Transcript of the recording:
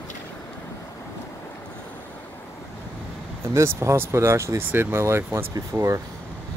And this houseboat actually saved my life once before.